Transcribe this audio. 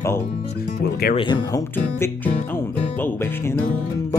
Falls. We'll carry him home to victory on the Wabash Cannonball.